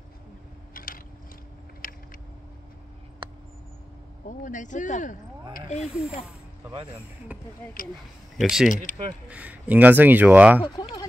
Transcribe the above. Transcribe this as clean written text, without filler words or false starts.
오, nice. 좋다. 에이, 힘다. 더 봐야 되는데. 더 봐야 되네. 역시 인간성이 좋아.